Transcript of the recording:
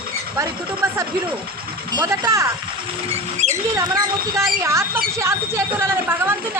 వారి కుటుంబ సభ్యులు మొదట ఎన్వి రమణమూర్తి గారి ఆత్మకు శాంతి చేకూరాలని భగవంతుని.